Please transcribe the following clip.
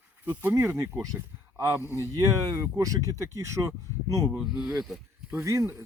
Тут помірний кошик, а є кошики такі, що, ну, это, то він.